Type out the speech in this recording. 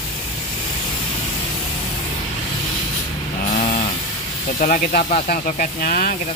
Nah, setelah kita pasang soketnya, kita